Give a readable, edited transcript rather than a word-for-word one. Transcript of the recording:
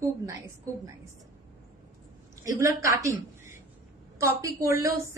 খুব নাইস, খুব নাইস। এগুলোর কাটিং কপি করলেও।